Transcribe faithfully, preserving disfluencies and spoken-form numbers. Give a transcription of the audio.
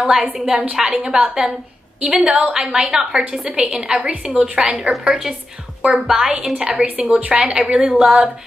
Analyzing them, chatting about them. Even though I might not participate in every single trend or purchase or buy into every single trend, I really love